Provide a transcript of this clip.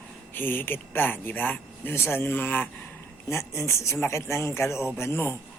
Hihigit pa, di ba? Doon sa mga sumakit ng kalooban mo.